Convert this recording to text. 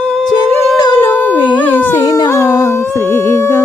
చిందులు వేసిన శ్రీ.